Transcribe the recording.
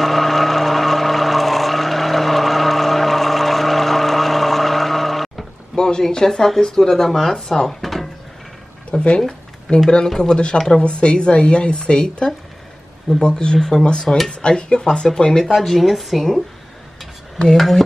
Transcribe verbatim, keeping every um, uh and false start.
Bom, gente, essa é a textura da massa, ó. Tá vendo? Lembrando que eu vou deixar pra vocês aí a receita no box de informações. Aí, o que que eu faço? Eu ponho metadinha assim. E aí eu vou